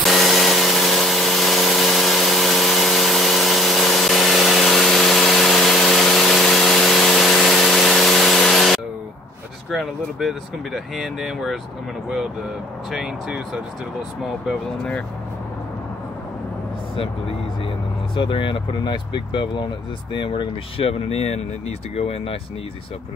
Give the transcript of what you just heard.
So I just ground a little bit. This is going to be the hand end where I'm going to weld the chain to, so I just did a little small bevel in there. Simple, easy. And then on this other end, I put a nice big bevel on it. This end, we're going to be shoving it in, and it needs to go in nice and easy. So I put